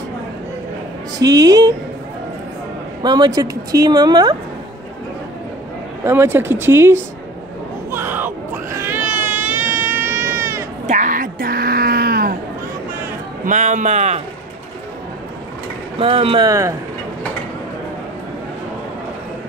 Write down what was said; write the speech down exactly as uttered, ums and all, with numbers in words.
¿Sí? Mama Chuck E. Cheese, mamá. Mama Chuck E. Cheese. Tata. Mama. Mama.